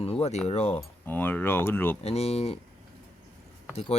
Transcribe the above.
หัวที่รอ อ๋อ รอขึ้นรูป อันนี้ที่ก็